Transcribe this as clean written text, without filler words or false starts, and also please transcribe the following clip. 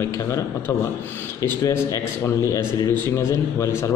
ব্যাখ্যা কৰা, অথবা H2S acts only as reducing agent while sulfur.